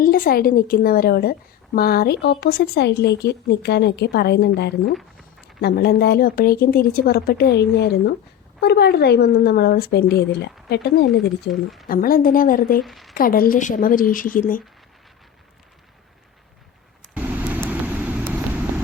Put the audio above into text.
കടലിന്റെ സൈഡിൽ നിൽക്കുന്നവരോട് മാറി ഓപ്പോസിറ്റ് സൈഡിലേക്ക് നിൽക്കാനൊക്കെ പറയുന്നുണ്ടായിരുന്നു. നമ്മളെന്തായാലും അപ്പോഴേക്കും തിരിച്ച് പുറപ്പെട്ട് കഴിഞ്ഞായിരുന്നു. ഒരുപാട് ടൈമൊന്നും നമ്മളവിടെ സ്പെൻഡ് ചെയ്തില്ല. പെട്ടെന്ന് തന്നെ തിരിച്ചു വന്നു. നമ്മളെന്തിനാ വെറുതെ കടലിന്റെ ക്ഷമ പരീക്ഷിക്കുന്നേ?